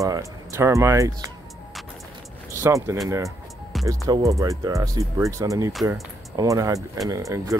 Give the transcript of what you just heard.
Termites, something in there. It's toe up right there. I see bricks underneath there. I wonder how in good.